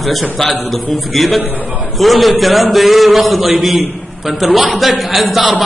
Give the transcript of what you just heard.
الفلاشه بتاعت فودافون في جيبك، كل الكلام ده إيه واخد IP، فانت لوحدك عايز بتاع.